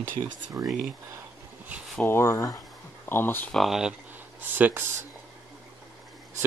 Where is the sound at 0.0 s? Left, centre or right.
Right.